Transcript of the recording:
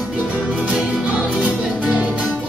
Moving on,